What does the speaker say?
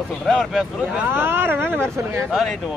சொல்றேன், அவர் பேச சொல்லுங்க. யார வேணாலும் வர சொல்லுங்க. ரைட்டு.